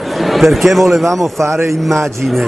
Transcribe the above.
Perché volevamo fare immagine.